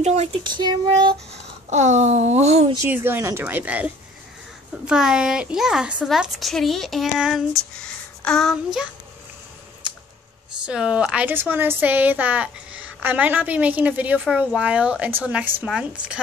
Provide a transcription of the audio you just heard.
Don't like the camera. Oh, she's going under my bed. But yeah, so that's Kittee, and yeah. So I just want to say that I might not be making a video for a while until next month,